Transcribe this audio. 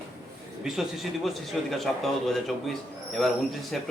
বিশ্ব শিশু দিবস, শিশু অধিকার সপ্তাহ 2024 এবার 29 সেপ্টেম্বর।